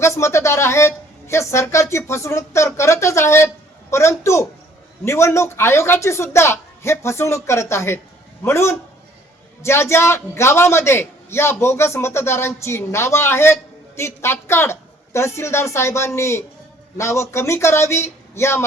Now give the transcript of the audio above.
Bogus मतदार आहेत हे सरकारची फसवणूक तर करतच आहेत, परंतु निवडणूक आयोगाची सुद्धा हे फसवणूक करत आहेत. म्हणून ज्या ज्या गावामध्ये या बोगस मतदारांची नावं आहेत ती तात्काळ तहसीलदार साहेबांनी नावं कमी करावी. या.